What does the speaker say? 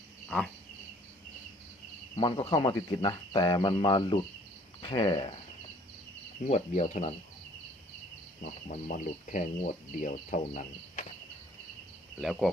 เอา มันก็เข้ามาติดๆนะ แต่มันมาหลุดแค่ งวดเดียวเท่านั้น เนาะมันมาหลุดแค่งวดเดียวเท่านั้น แล้วก็